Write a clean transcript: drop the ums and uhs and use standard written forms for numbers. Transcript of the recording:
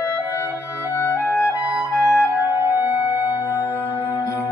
(no speech)